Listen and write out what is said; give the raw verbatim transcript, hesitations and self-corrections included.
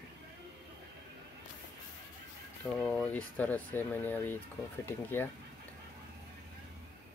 तो इस तरह से मैंने अभी इसको फिटिंग किया।